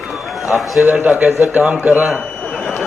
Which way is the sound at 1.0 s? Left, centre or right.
Right.